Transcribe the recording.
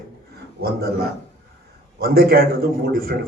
ಒಂದಲ್ಲ, ಒಂದೇ ಕ್ಯಾರೆಕ್ಟರ್ದು ಮೂರು ಡಿಫ್ರೆಂಟ್.